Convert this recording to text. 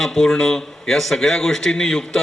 पूर्ण या सगळ्या गोष्टींनी युक्त.